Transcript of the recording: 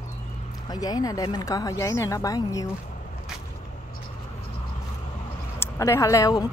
Hoa giấy này, để mình coi hoa giấy này nó bán nhiêu. Ở đây hoa leo cũng.